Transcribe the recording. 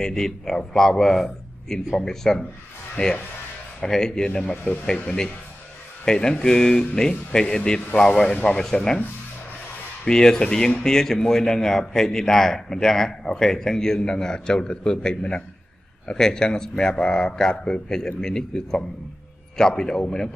Edit flower information នេះ។ OK យើងនឹងមកធ្វើ page មួយនេះ។ Page ហ្នឹងគឺនេះ page edit flower information ហ្នឹងវាស្រដៀងគ្នាជាមួយនឹង page នេះដែរមិនចឹងហ៎? OK អញ្ចឹងយើងនឹងចូលទៅធ្វើ page មួយហ្នឹង។ OK អញ្ចឹងសម្រាប់ការធ្វើ page admin នេះគឺសូមចប់វីដេអូមួយហ្នឹង។